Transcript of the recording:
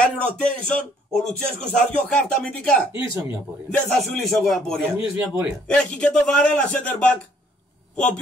Κάνει rotation ο Λουτσέσκου στα δυο χάρτα αμυντικά. Λύσω μια απορία. Δεν θα σου λύσω εγώ απορία. Θα μου λύσεις μια απορία. Έχει και το Βαρέλα center back. Ο